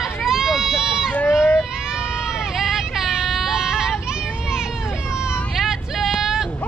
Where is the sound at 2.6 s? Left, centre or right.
Centre.